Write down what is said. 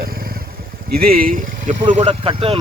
ఇది ఎప్పుడు కూడా కట్ట.